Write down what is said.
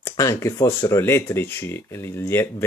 Anche fossero elettrici gli